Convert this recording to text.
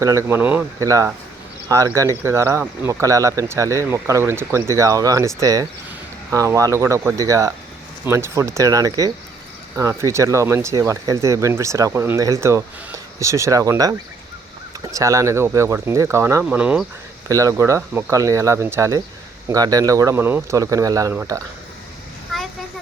పిల్లలకి మనము ఇలా ఆర్గానిక్ ద్వారా మొక్కలు ఎలా పెంచాలి, మొక్కల గురించి కొద్దిగా అవగాహన ఇస్తే వాళ్ళు కూడా కొద్దిగా మంచి ఫుడ్ తినడానికి ఫ్యూచర్లో మంచి వాళ్ళ హెల్త్ బెనిఫిట్స్ రాకుండా, హెల్త్ ఇష్యూస్ రాకుండా చాలా అనేది ఉపయోగపడుతుంది. కావున మనము పిల్లలకు కూడా మొక్కల్ని ఎలా పెంచాలి, గార్డెన్లో కూడా మనము తోలుకొని వెళ్ళాలన్నమాట. Hi friends.